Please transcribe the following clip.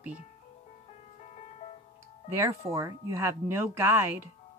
Therefore, you have no guide.